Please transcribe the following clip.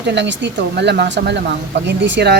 Yung langis dito, malamang sa malamang, pag hindi sira.